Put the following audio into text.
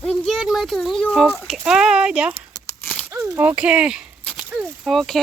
วินยื่นมือถึงอยู่ โอเคเอ้ยเดี๋ยว โอเค โอเค